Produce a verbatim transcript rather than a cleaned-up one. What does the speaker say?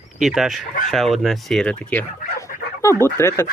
І теж ще одне сіре таких. Ну, або три так.